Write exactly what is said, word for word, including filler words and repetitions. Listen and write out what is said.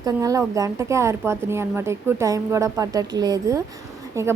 ఉతకంగానే ఒక గంటకే ఆరిపోతున్నాయి అనమాట. ఎక్కువ టైం కూడా పట్టట్లేదు. ఇంకా.